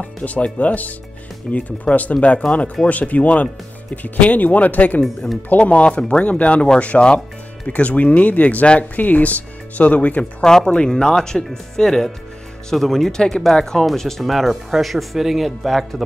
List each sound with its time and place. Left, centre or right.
0.0 s speech: left
5.0 s speech: centre
5.5 s speech: left
10.4 s speech: centre